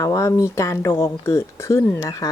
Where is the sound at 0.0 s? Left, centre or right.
Left.